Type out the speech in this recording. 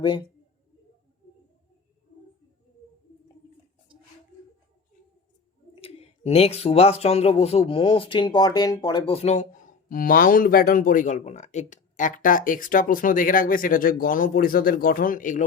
Next Subhash Chandra Basu, most important. পরের প্রশ্ন, Mount baton পরিকল্পনা। একটা এক্সট্রা প্রশ্ন দেখে রাখবে, সেটা হচ্ছে গণপরিষদের গঠন, এগুলো।